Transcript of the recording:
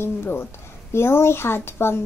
Road. We only had one.